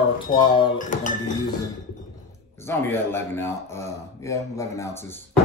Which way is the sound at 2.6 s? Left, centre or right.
Centre.